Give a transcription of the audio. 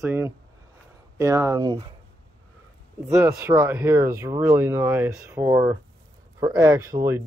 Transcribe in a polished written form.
And this right here is really nice for actually